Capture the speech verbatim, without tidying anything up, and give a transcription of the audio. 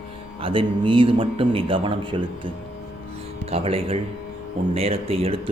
அதன் மீது மட்டும் நீ கவனம் செலுத்து. கவலைகள் உன் நேரத்தை எடுத்து.